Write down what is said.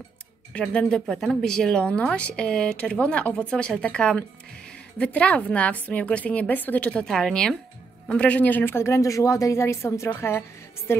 Jardin de Poe, tam jakby zieloność, czerwona owocowość, ale taka wytrawna w sumie w Glossinie, bez słodyczy totalnie. Mam wrażenie, że na przykład Grain de Joie, Delizali są trochę w stylu.